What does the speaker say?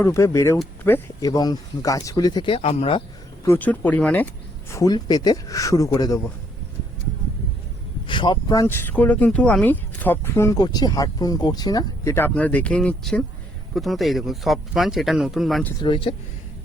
রূপে বেড়ে উঠবে এবং গাছগুলি থেকে আমরা প্রচুর পরিমাণে ফুল পেতে শুরু করে দেবো। সফট ব্রাঞ্চগুলো কিন্তু আমি সফট প্রুন করছি, হার্ড প্রুন করছি না, যেটা আপনারা দেখেই নিচ্ছেন। প্রথমত এই দেখুন সফট ব্রাঞ্চ, এটা নতুন ব্রাঞ্চেস রয়েছে।